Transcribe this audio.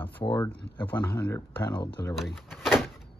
Ford F100 panel delivery.